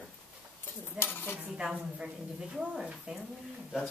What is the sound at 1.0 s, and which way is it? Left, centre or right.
Speech, left.